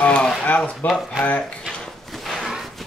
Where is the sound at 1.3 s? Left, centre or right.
Left.